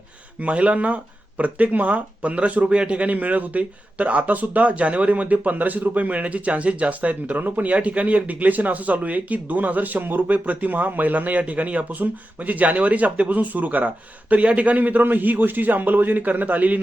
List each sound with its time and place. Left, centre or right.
0.3 s a man's voice: right